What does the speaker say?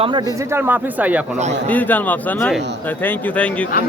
আমরা ডিজিটাল মাপই চাই এখন। ডিজিটাল মাপসা না? Thank you, thank you.